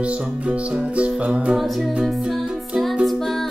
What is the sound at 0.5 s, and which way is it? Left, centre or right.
Music, right.